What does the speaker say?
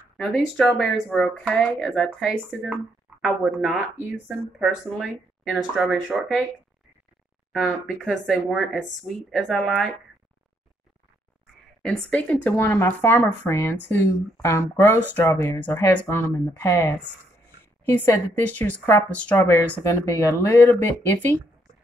Now these strawberries were okay as I tasted them. I would not use them personally in a strawberry shortcake because they weren't as sweet as I like. And speaking to one of my farmer friends who grows strawberries or has grown them in the past, he said that this year's crop of strawberries are going to be a little bit iffy.